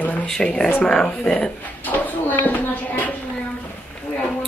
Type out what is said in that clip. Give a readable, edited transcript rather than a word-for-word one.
Let me show you guys my outfit. O2 Lounge is not your average lounge. We are one.